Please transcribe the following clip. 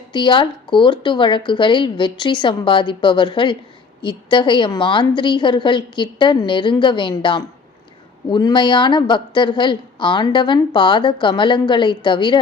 சக்தியால் கோர்ட்டு வழக்குகளில் வெற்றி சம்பாதிப்பவர்கள் இத்தகைய மாந்திரீகர்கள் கிட்ட நெருங்க வேண்டாம். உண்மையான பக்தர்கள் ஆண்டவன் பாத கமலங்களைத் தவிர.